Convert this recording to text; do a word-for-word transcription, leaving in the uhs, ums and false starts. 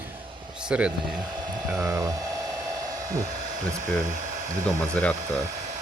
Всередині, е, ну, в принципі, відома зарядка.